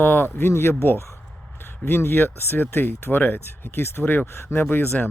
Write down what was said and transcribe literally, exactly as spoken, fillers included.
Він є Бог. Він є святий Творець, який створив небо і землю.